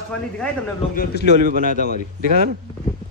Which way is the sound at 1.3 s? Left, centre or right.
Right.